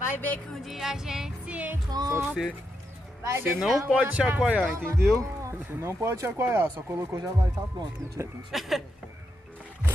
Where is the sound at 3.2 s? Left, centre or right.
Right.